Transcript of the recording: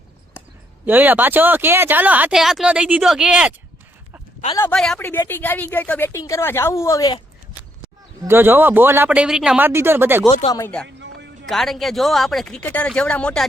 જોઈ લો પાછો કેચ. હાલો, હાથે હાથ નો દઈ દીધો કેચ. હાલો ભાઈ, આપણી બેટિંગ આવી ગઈ તો બેટિંગ કરવા જાવું હવે. જો જોવો, બોલ આપણે એવી રીતના મારી દીધો ને બધા ગોતવા માંડ્યા, કારણ કે જો આપણે ક્રિકેટર જેવડા મોટા.